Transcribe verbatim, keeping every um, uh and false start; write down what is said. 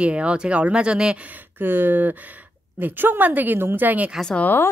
제가 얼마 전에 그 네, 추억 만들기 농장에 가서.